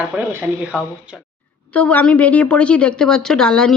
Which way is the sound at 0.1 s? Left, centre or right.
Centre.